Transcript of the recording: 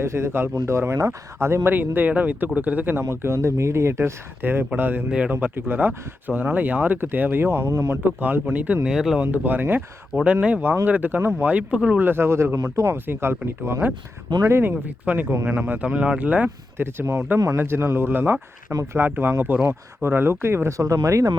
தயவுசெய்து கால் பண்ணிட்டு வர வேணாம். அதே மாதிரி இந்த இடம் விற்று கொடுக்குறதுக்கு நமக்கு வந்து மீடியேட்டர்ஸ் தேவைப்படாது இந்த இடம் பர்டிகுலராக. ஸோ அதனால் யாருக்கு தேவையோ அவங்க மட்டும் கால் பண்ணிவிட்டு நேரில் வந்து பாருங்கள். உடனே வாங்குறதுக்கான வாய்ப்புகள் உள்ள சகோதரர்கள் மட்டும் அவசியம் கால் பண்ணிட்டு வாங்க. முன்னாடியே நீங்கள் ஃபிக்ஸ் பண்ணிக்கோங்க. நம்ம தமிழ்நாட்டில் திருச்சி மாவட்டம் மண்ணச்சநல்லூரில் தான் நமக்கு ஃப்ளாட் வாங்க போகிறோம். ஓரளவுக்கு இவர் சொல்கிற மாதிரி நம்ம.